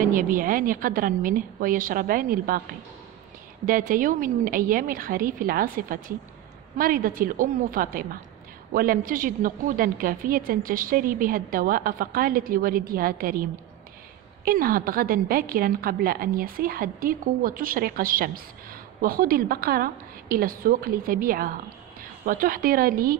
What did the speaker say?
يبيعان قدرا منه ويشربان الباقي. ذات يوم من أيام الخريف العاصفة مرضت الأم فاطمة، ولم تجد نقودا كافية تشتري بها الدواء، فقالت لولدها كريم: انهض غدا باكرا قبل أن يصيح الديك وتشرق الشمس، وخذ البقرة إلى السوق لتبيعها وتحضر لي.